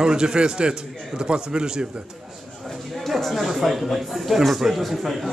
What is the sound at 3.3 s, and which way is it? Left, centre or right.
A man's voice, centre.